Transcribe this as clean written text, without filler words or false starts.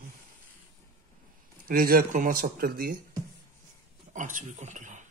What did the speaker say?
রেজার Croma software দিয়ে RGB control হয়।